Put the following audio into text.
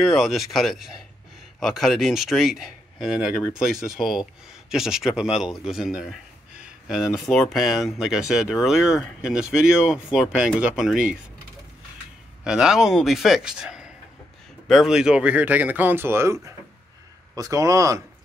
Here, I'll just cut it. I'll cut it in straight, and then I can replace this whole, just a strip of metal that goes in there. And then the floor pan, like I said earlier in this video, floor pan goes up underneath. And that one will be fixed. Beverly's over here taking the console out. What's going on?